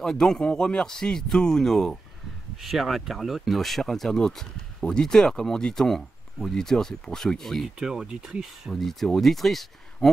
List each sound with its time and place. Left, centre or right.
0.0 s speech: centre
7.8 s speech: centre
8.7 s speech: centre